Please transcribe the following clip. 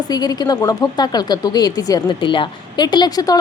സ്വീകരിക്കുന്ന ഗുണഭോക്താക്കൾക്ക് തുക എത്തിച്ചേർന്നിട്ടില്ല. 8 ലക്ഷത്തോളം.